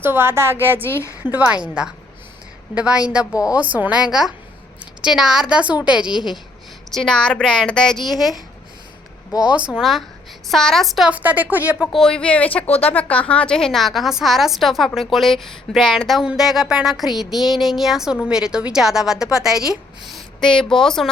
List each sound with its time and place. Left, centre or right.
0.0 s speech: right
0.9 s a woman's voice: left
1.2 s speech: right
1.6 s a woman's voice: centre
3.3 s a woman's voice: left
3.6 s a woman's voice: centre
6.9 s a woman's voice: centre
9.4 s a woman's voice: centre
10.5 s a sound: centre
11.1 s a woman's voice: centre
11.9 s a woman's voice: centre
14.9 s a sound: centre